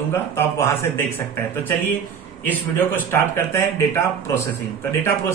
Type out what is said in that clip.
दूंगा, तो आप वहां से देख सकते हैं। तो चलिए इस वीडियो को स्टार्ट करते हैं, डेटा प्रोसेसिंग। तो डेटा